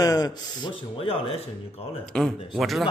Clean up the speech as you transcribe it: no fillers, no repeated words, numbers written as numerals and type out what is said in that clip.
我行我要来行你搞来。嗯，我知道。